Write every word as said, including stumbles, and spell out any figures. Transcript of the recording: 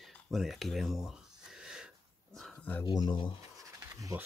Bueno, y aquí vemos algunos.